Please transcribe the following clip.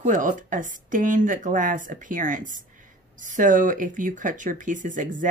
quilt a stained glass appearance. So if you cut your pieces